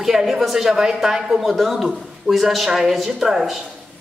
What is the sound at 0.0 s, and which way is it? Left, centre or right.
A woman's voice, centre.